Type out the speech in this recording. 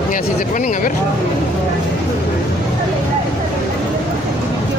Y así se ponen a ver.